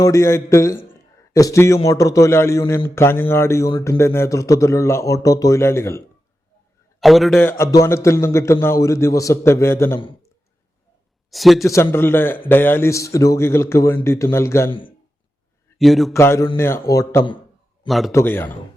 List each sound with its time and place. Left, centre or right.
0.0 s a man's voice: centre
7.0 s a man's voice: centre
10.0 s clicking: left
11.3 s a man's voice: centre
11.6 s a man's voice: centre
15.8 s a man's voice: centre
16.1 s a man's voice: centre
17.8 s a man's voice: centre
18.1 s a man's voice: centre